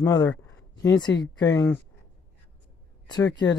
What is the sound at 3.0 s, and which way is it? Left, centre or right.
Speech, centre.